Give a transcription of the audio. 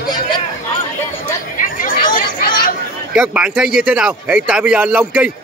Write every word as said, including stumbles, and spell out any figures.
Các bạn thấy như thế nào? Hiện tại bây giờ Long Kỳ.